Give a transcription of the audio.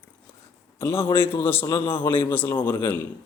அல்லாஹுடைய தூதர் ஸல்லல்லாஹு அலைஹி வஸல்லம் அவர்கள்